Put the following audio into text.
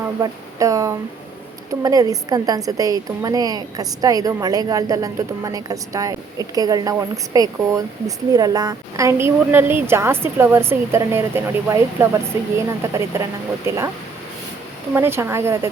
But ತುಂಬಾ risk ಅಂತ ಅನಿಸುತ್ತೆ, ತುಂಬಾ ಕಷ್ಟ ಇದು. ಮಳೆಗಾಲದಲ್ಲಂತೂ ತುಂಬಾ ಕಷ್ಟ, ಇಟ್ಟಿಗೆಗಳನ್ನ ಒಣಗಿಸ್ಬೇಕು, ಬಿಸಿಲಿರಲ್ಲ. ಆ್ಯಂಡ್ ಈ ಊರಿನಲ್ಲಿ ಜಾಸ್ತಿ ಫ್ಲವರ್ಸು ಈ ಥರನೇ ಇರುತ್ತೆ ನೋಡಿ. ವೈಟ್ ಫ್ಲವರ್ಸು ಏನಂತ ಕರೀತಾರೆ ನಂಗೆ ಗೊತ್ತಿಲ್ಲ, ತುಂಬಾ ಚೆನ್ನಾಗಿರುತ್ತೆ.